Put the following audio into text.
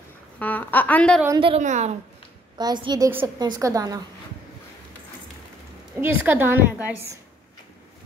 हाँ अंदर अंदर मैं आ रहा हूँ गाइस। ये देख सकते हैं इसका दाना, ये इसका दाना है गाइस।